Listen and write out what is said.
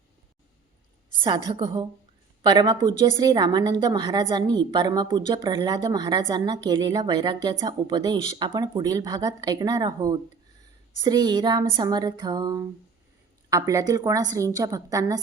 साधक हो, परमपूज्य श्री रामानंद महाराजांनी परमपूज्य प्रल्हाद महाराजांना केलेला वैराग्याचा उपदेश आपण पुढील भागात ऐकणार आहोत. श्री राम समर्थ. आपल्यातील कोणा श्रींच्या भक्तांना.